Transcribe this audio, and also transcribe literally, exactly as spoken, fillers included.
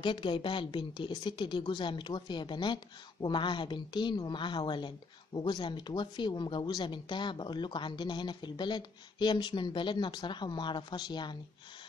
جت جايباها لبنتي. الست دي جوزها متوفي يا بنات، ومعاها بنتين ومعاها ولد، وجوزها متوفي ومجوزة بنتها. بقول لكم عندنا هنا في البلد، هي مش من بلدنا بصراحة وما اعرفهاش يعني.